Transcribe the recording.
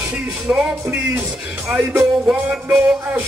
Hashish, no please. I don't want no.